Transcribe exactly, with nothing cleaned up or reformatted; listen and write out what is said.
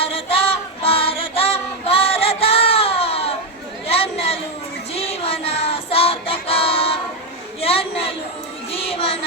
ಭಾರತ, ಭಾರತ, ಭಾರತ ಎನ್ನಲು ಜೀವನ ಸಾರ್ಥಕ, ಎನ್ನಲು ಜೀವನ.